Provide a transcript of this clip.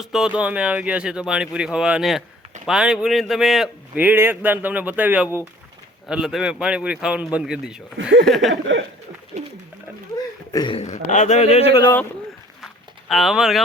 દોસ્તો, તો અમે આવી ગયા છીએ તો પાણીપુરી ખાવા, અને પાણીપુરીની તમે ભીડ એકદમ તમને બતાવી આપું એટલે તમે પાણીપુરી ખાવાનું બંધ કરી દીશો. આ તમે જોઈ શકો છો, આ અમારા ગામ.